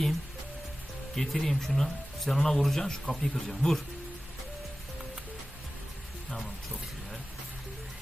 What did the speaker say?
Getireyim şunu. Sen ona vuracaksın, şu kapıyı kıracaksın. Vur. Tamam, çok güzel.